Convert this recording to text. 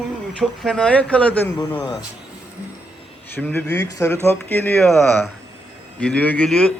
Çok fena yakaladın bunu. Şimdi büyük sarı top geliyor. Geliyor geliyor.